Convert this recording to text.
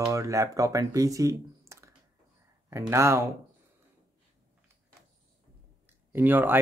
Laptop and PC. And now in your